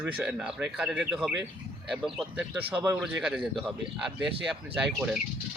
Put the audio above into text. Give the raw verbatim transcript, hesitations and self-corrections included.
বিষয় না, আপনাকে কাজে যেতে হবে এবং প্রত্যেকটা সময় অনুযায়ী কাজে যেতে হবে। আর দেশে আপনি যাই করেন।